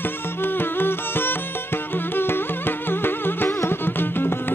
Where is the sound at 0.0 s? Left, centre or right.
Left.